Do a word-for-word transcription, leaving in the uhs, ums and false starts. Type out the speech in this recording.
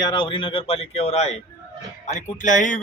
या राहुरी नगरपालिकेवर आहे आणि कुठल्याही.